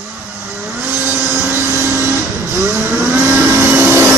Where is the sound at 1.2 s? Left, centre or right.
Right.